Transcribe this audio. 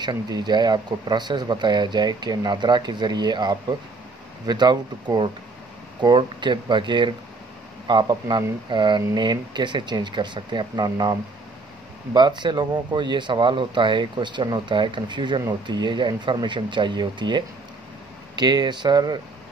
दी जाए, आपको प्रोसेस बताया जाए कि नादरा के ज़रिए आप विदाउट कोर्ट के बगैर आप अपना नेम कैसे चेंज कर सकते हैं, अपना नाम। बहुत से लोगों को ये सवाल होता है, क्वेश्चन होता है, कंफ्यूजन होती है या इन्फॉर्मेशन चाहिए होती है कि सर।